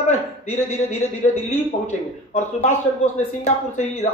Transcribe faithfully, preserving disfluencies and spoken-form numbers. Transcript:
रहे हैं, धीरे धीरे धीरे धीरे दिल्ली पहुंचेंगे। और सुभाष चंद्र बोस ने सिंगापुर से ही।